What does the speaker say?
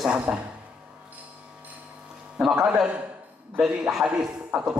Kesehatan. Nah, maka dari hadis atau